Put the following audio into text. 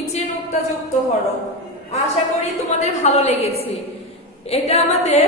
নিচে নোক্তাযুক্ত হরফ। আশা করি তোমাদের ভালো লেগেছে। এটা আমাদের।